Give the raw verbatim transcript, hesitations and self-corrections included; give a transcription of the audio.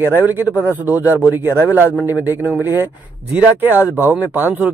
Arrival की तो पंद्रह सौ दो हजार बोरी की अराइवल आज मंडी में देखने को मिली है। जीरा के आज भाव में पाँच सौ।